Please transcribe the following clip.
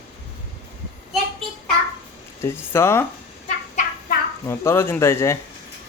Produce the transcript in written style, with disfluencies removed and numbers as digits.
째삐다. 됐어? 짝짝짝. 어, 떨어진다 이제.